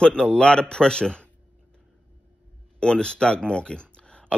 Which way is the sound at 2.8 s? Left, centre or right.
Left.